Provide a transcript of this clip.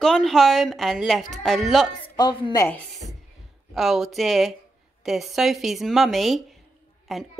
Gone home and left a lot of mess. Oh dear, there's Sophie's mummy and